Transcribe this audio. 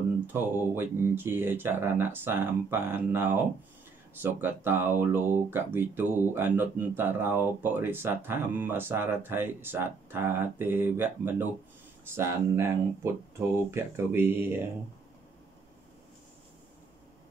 Buddho vijjācaraṇasampanno sugato lokavidū anuttaro purisadammasārathi satthā devamanussānaṃ buddho bhagavā.